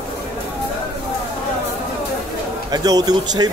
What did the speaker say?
একজন অতি উৎসাহী।